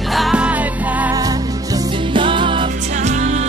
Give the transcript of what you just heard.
I've had just enough time.